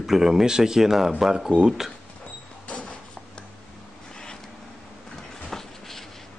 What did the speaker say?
Πληρωμής έχει ένα barcode.